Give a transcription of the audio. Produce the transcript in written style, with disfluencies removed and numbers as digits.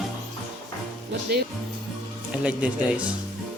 What do you I like this, guys.